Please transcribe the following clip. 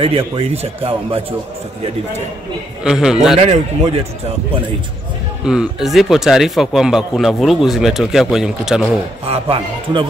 Zaidi ya kuahirisha kikao ambacho tutakijadili tena. Kwa ndani ya wiki moja tutakuwa na hicho. Zipo taarifa kwamba kuna vurugu zimetokea kwenye mkutano huu. Hapana, hatuna.